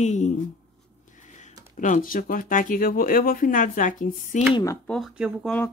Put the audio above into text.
Pronto, deixa eu cortar aqui, que eu vou finalizar aqui em cima, porque eu vou colocar.